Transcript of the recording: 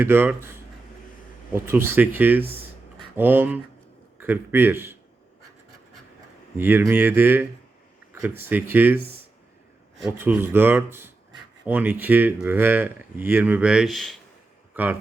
4, 38, 10, 41, 27, 48, 34, 12 ve 25 kart.